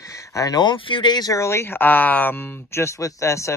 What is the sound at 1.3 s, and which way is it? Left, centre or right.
Speech, left.